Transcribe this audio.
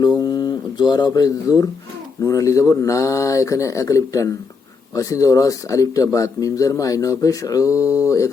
জোয়ার অফেস জুর, নুন আলি জবর না, এখানে এক আলিফ টান, অসিন জবর রস, আলিফটা বাদ, মিম জের মা, আইন পেশ ও।